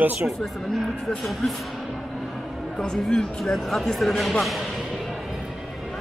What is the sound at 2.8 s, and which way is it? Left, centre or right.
Speech, centre.